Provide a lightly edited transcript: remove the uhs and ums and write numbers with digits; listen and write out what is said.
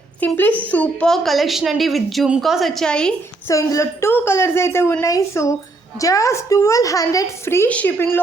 Simply super collection అండి, with jhumkas వచ్చాయి. So ఇందులో టూ కలర్స్ అయితే ఉన్నాయి. So just 1200 free షిప్పింగ్లో.